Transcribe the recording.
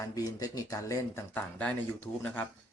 การบินเทคนิคการเล่นต่างๆ ได้ใน YouTube นะครับ